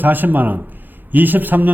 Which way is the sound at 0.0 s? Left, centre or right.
Right.